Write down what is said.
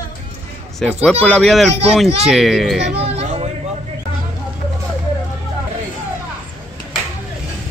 Se fue por la vía del ponche.